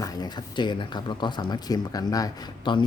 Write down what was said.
หน่ายอย่างชัดเจนนะครับ แล้วก็สามารถเคลมประกันได้ ตอนนี้